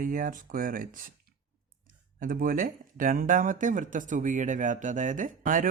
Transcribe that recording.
Pi r square h. അതുപോലെ രണ്ടാമത്തെ വൃത്തസ്തൂപികയുടെ വ്യാപ്തം, അതായത് ആരോ.